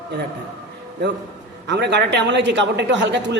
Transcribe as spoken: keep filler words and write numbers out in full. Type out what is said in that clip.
এধারটা দেখো, আমরা গার্ডারটা এমন লাগছে, কাপড়টা একটু হালকা তুলে।